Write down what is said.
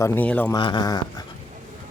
ตอนนี้เรามา